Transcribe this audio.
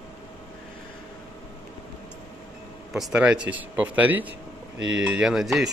Постарайтесь повторить, и я надеюсь,